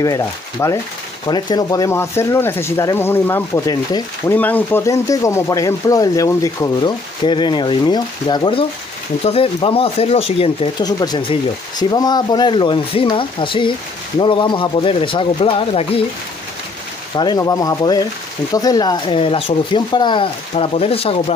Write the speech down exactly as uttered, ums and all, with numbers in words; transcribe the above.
Libera, ¿vale? Con este no podemos hacerlo, necesitaremos un imán potente. Un imán potente como por ejemplo el de un disco duro, que es de neodimio, ¿de acuerdo? Entonces vamos a hacer lo siguiente, esto es súper sencillo. Si vamos a ponerlo encima, así, no lo vamos a poder desacoplar de aquí, ¿vale? No vamos a poder. Entonces la, eh, la solución para, para poder desacoplar